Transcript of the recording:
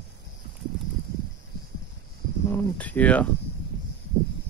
Und hier.